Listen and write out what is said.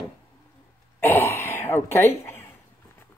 Okay.